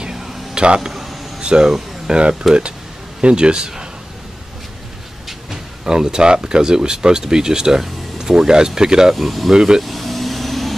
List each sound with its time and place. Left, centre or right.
0.0 s a sound: centre
1.4 s speech: centre
2.4 s speech: centre
3.2 s speech: right
5.9 s speech: right
9.1 s speech: centre
9.8 s vehicle: centre